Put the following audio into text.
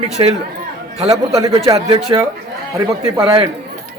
शैल खालापूर तालुक्याचे अध्यक्ष हरिभक्ती परायण.